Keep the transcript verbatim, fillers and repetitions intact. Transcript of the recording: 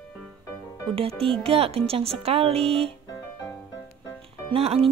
Udah tiga, kencang sekali. Nah, angin.